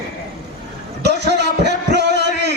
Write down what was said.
2রা ফেব্রুয়ারি।